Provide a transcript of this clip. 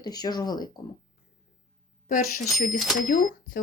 Що ж у великому. Перше, що дістаю, це